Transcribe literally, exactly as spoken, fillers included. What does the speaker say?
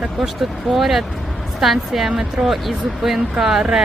Також тут поряд станція метро і зупинка.